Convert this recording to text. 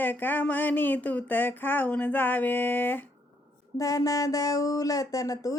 कामनी तू तर खाऊन जावे. धन दौलतन तू.